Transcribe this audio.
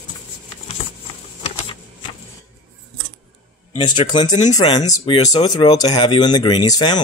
Mr. Clinton and friends, we are so thrilled to have you in the Greenies family.